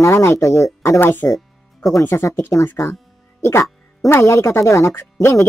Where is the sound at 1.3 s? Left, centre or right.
Centre.